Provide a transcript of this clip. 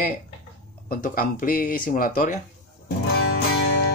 Untuk ampli simulator ya.